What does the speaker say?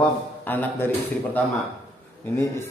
Anak dari istri pertama. Ini.